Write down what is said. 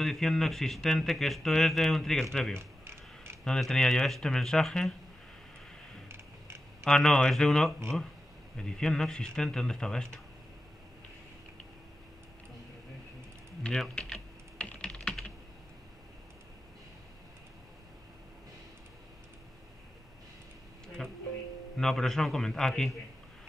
Edición no existente, que esto es de un trigger previo. ¿Dónde tenía yo este mensaje? Ah, no, es de uno. Edición no existente, ¿dónde estaba esto? Ya. No, pero eso no un comentario. Aquí.